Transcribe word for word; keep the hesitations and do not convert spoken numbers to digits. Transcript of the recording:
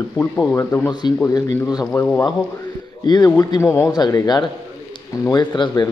El pulpo durante unos cinco o diez minutos a fuego bajo. Y de último vamos a agregar nuestras verduras.